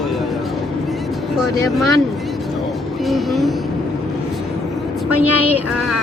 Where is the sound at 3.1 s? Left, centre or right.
Centre.